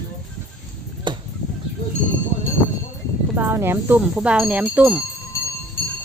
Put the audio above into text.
ผู้บ่าวแหนมตุ่มผู้บ่าวแหนมตุ่ม